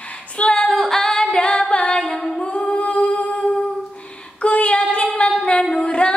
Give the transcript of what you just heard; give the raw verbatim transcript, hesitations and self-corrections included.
Selalu ada bayangmu, ku yakin makna nurani.